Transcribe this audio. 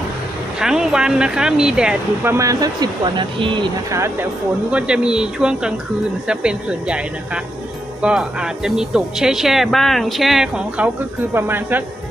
ทั้งวันนะคะมีแดดอยู่ประมาณสัก10กว่านาทีนะคะ แต่ฝนก็จะมีช่วงกลางคืนซะเป็นส่วนใหญ่นะคะ ก็อาจจะมีตกแช่ๆบ้าง แช่ของเขาก็คือประมาณสัก